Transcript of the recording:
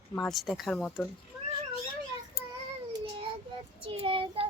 মাছ দেখার মতন।